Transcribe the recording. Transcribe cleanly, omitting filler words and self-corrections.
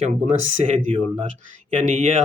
Buna S diyorlar. Yani Y.